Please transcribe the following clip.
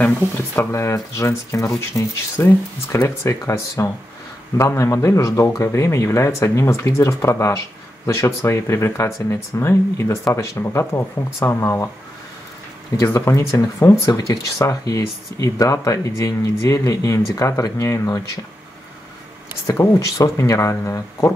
МПУ представляет женские наручные часы из коллекции Casio. Данная модель уже долгое время является одним из лидеров продаж за счет своей привлекательной цены и достаточно богатого функционала. Ведь из дополнительных функций в этих часах есть и дата, и день недели, и индикатор дня и ночи. Стекло у часов минеральное.